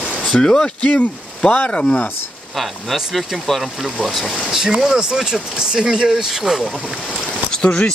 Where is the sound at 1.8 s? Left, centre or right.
Centre.